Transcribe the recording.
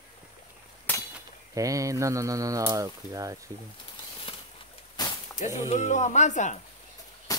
No, no, no, no, no, cuidado, chico. Eso no lo amansa.